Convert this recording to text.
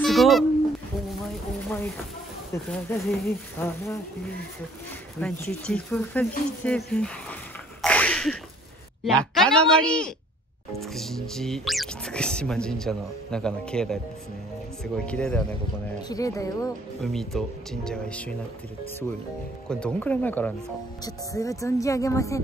すごっ。 Oh my oh my。 One, two, three, four, five, six, seven。落下の森。厳島神社の中の境内ですね。すごい綺麗だよね、ここね。綺麗だよ。海と神社が一緒になってるってすごいよね。これどんくらい前からあるんですか？ちょっとそれは存じ上げません。